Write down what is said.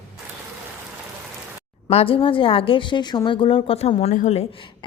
মাঝে মাঝে আগের সেই সময়গুলোর কথা মনে হলে।